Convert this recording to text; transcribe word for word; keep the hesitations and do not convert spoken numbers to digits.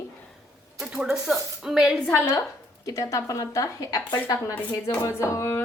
ते थोडंसं मेल्ट झालं की त्यात आपण आता हे ॲपल टाकणार आहे. हे जवळजवळ.